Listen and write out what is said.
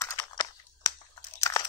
(no speech)